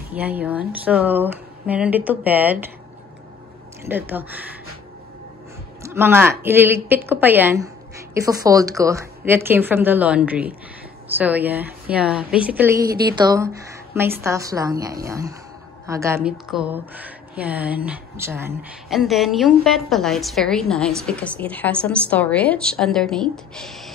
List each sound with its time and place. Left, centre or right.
0.1 s speech: centre
5.8 s a woman's voice: centre